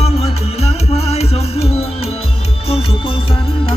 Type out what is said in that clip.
องมาขี่หลังควายชมทุ่ง คงสุขคงสัน